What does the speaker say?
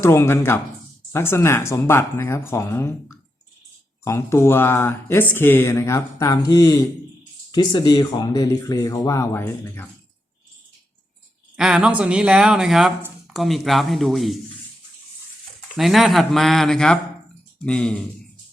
ตรงกันกับลักษณะสมบัตินะครับของตัว SK นะครับ ตามที่ ทฤษฎีของเดริเคลเขาว่าไว้นะครับ นอกจากนี้แล้วนะครับ ก็มีกราฟให้ดูอีก ในหน้าถัดมานะครับ นี่